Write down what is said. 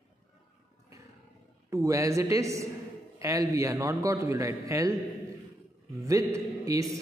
2 as it is, L we have not got, we will write L. Width is